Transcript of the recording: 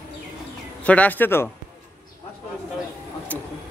6টা আসছে তো?